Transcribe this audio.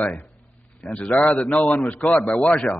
Chances are that no one was caught by washout.